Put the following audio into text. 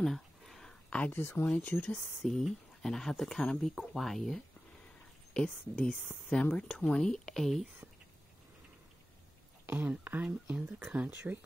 I just wanted you to see, and I have to kind of be quiet. It's December 28th, and I'm in the country.